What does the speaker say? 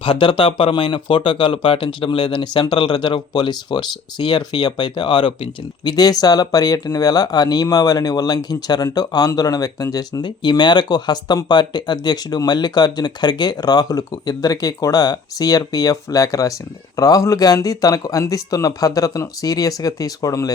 భద్రతాపరమైన protocol పాటించడం లేదని central reserve police force CRPF అయితే ఆరోపించింది. విదేశాల పర్యటన వేళ ఆ నియమావళిని ఉల్లంఘించారంటూ ఆందోళన వ్యక్తం చేసింది. ఈ మేరకు హస్తం పార్టీ అధ్యక్షుడు మల్లికార్జున ఖర్గే, రాహుల్కు ఇద్దరికీ కూడా సిఆర్పిఎఫ్ లేఖ రాసింది. రాహుల్ గాంధీ తనకు అందిస్తున్న భద్రతను సీరియస్గా తీసుకోవడం లేదు.